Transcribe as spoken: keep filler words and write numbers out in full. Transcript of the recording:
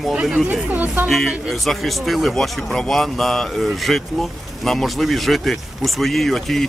Людей і захистили ваші права на е, житло, на можливість жити у своїй отій.